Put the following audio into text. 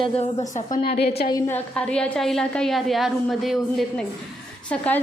जवळ बसा. पण आर्याच्या आईला काही आर्या रूममध्ये येऊन देत नाही. सकाळ.